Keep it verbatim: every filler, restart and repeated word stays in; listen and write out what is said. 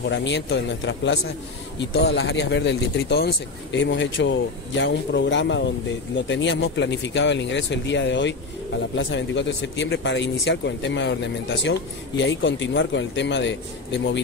Mejoramiento de nuestras plazas y todas las áreas verdes del Distrito once. Hemos hecho ya un programa donde lo teníamos planificado el ingreso el día de hoy a la Plaza veinticuatro de septiembre para iniciar con el tema de ornamentación y ahí continuar con el tema de, de movilidad.